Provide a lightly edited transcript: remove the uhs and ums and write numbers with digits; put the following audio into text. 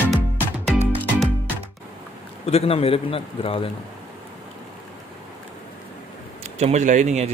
वो देखना मेरे भी ना गिरा देना। चम्मच लाई नहीं है।